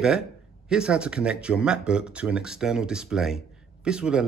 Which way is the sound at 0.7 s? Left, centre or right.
Centre.